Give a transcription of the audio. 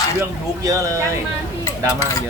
เรื่องทุกข์เยอะเลยดราม่าเยอะ.